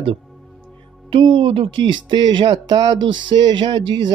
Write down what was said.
Tudo que esteja atado seja